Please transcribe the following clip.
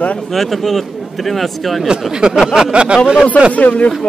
Но это было 13 километров. А потом совсем легко.